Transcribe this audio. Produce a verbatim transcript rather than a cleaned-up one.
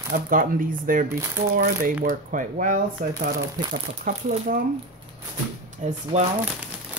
I've gotten these there before. They work quite well, so I thought I'll pick up a couple of them as well.